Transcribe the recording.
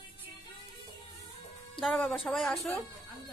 দাঁড়া বাবা, সবাই আসো।